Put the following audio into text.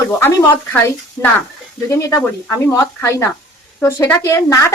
আমি মদ খাই না, যদি আমি এটা বলি আমি মদ খাই না, তো সেটাকে না।